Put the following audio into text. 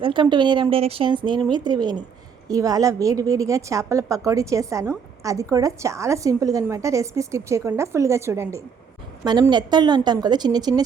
Welcome to Veniram directions. నేను మీ త్రివేణి. ఇవాళ వేడివేడిగా చేపల పకోడీ చేశాను. అది కూడా చాలా సింపుల్గా అనమాట. రెసిపీ స్కిప్ చేయకుండా ఫుల్గా చూడండి. మనం నెత్తళ్ళు అంటాం కదా, చిన్న చిన్న.